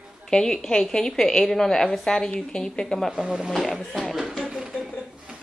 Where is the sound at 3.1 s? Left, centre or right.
Right.